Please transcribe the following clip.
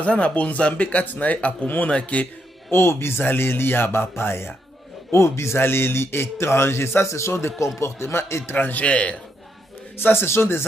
Aza na bonzambe kati na ye akomona ke oyo bizaleli ya bapaya, oyo bizaleli étranger, ça ce sont des comportements étrangers, ça ce sont des.